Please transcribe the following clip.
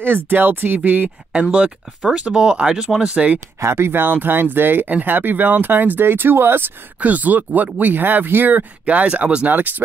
Is DellTV, and look, first of all, I just want to say happy Valentine's Day and happy Valentine's Day to us, because look what we have here. Guys, I was not